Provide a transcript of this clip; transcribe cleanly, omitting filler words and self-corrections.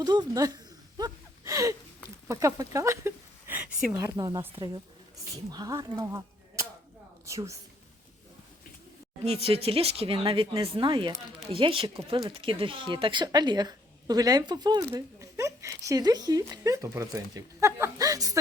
Удобно. Пока-пока. Всім гарного настрою. Всім гарного. Чус. Ні, цієї тележки він навіть не знає. Я ще купила такі духи. Так що, Олег, гуляємо по повній. Ще й духи. 100%.